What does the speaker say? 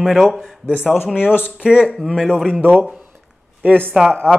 Número de Estados Unidos que me lo brindó esta